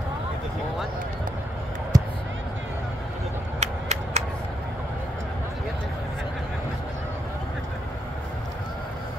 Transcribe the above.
¿Cómo van?